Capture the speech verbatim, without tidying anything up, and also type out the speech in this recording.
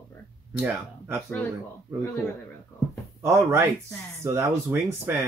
Yeah, So, absolutely. Really cool. Really, Really cool. really, really cool. All right. Wingspan. So that was Wingspan.